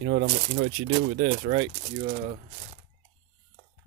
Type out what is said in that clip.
You know what you do with this, right? You